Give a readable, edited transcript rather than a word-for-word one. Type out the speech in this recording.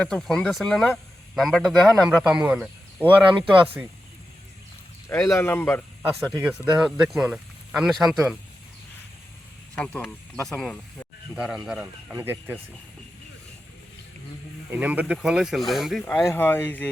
তো ফোন দিয়েছিল না, নাম্বারটা দেখান, আমরা পামু অনে। ও আর আমি তো আছি। এই লা নাম্বার। আচ্ছা ঠিক আছে, দেখবো অনে। আপনি শান্ত হন, শান্ত হন, বাঁচামু অনে। দাঁড়ান দাঁড়ান, আমি দেখতে আছি। এই নাম্বার দিয়ে খোলাইছিল দেখেন দি। আয় হয়, এই যে।